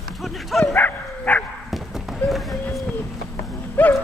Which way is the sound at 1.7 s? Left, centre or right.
Centre.